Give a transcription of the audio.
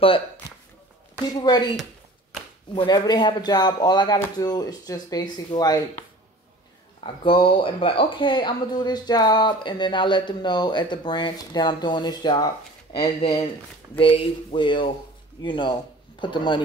But PeopleReady, whenever they have a job, all I got to do is just basically like, I go and be like, okay, I'm going to do this job. And then I let them know at the branch that I'm doing this job. And then they will, you know, put the money.